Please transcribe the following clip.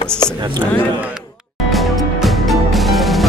Seseni.